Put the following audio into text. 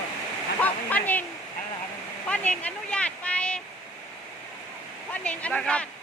พ่อเน่ง พ่อเน่งอนุญาตไป พ่อเน่งอนุญาต